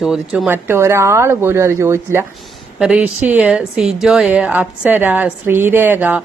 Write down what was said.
ചോദിച്ചു. മറ്റൊരാൾ പോലും അത് ചോദിച്ചില്ല. ഋഷിയെ, സിജോയെ, അപ്സര, ശ്രീരേഖ,